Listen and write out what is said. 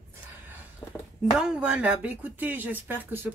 Donc voilà, bah écoutez, j'espère que ce